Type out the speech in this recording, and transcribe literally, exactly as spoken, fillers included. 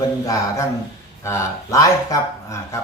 พิ่นอ่าทั้งอ่าหลายครับอ่าครับ